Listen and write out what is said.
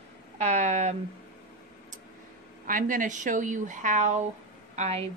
I'm going to show you how I